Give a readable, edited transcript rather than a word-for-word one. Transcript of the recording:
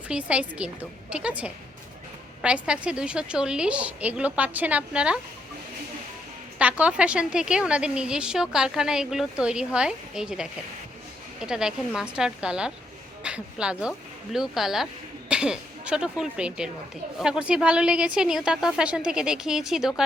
Free size কিন্তু, ঠিক আছে? প্রাইস থাকছে 240। এগুলো পাচ্ছেন আপনারা তাকওয়া ফ্যাশন থেকে, ওনাদের নিজস্ব কারখানা এগুলো তৈরি হয়। এই যে দেখেন, এটা দেখেন mustard colour palazzo, blue colour, ছোট ফুল প্রিন্টের মধ্যে। আশা করছি ভালো লেগেছে। নিউ তাকওয়া ফ্যাশন থেকে দেখিয়েছি দোকান।